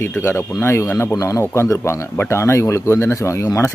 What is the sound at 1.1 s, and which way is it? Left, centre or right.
Speech, left.